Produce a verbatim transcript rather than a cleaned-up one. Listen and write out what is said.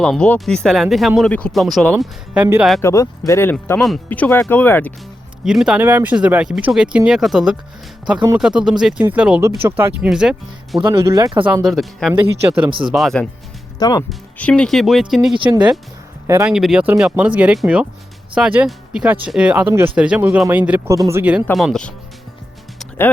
Olan Walk listelendi. Hem bunu bir kutlamış olalım hem bir ayakkabı verelim. Tamam mı? Birçok ayakkabı verdik. yirmi tane vermişizdir belki. Birçok etkinliğe katıldık. Takımlı katıldığımız etkinlikler oldu. Birçok takipçimize buradan ödüller kazandırdık. Hem de hiç yatırımsız bazen. Tamam. Şimdiki bu etkinlik için de herhangi bir yatırım yapmanız gerekmiyor. Sadece birkaç adım göstereceğim. Uygulamayı indirip kodumuzu girin. Tamamdır.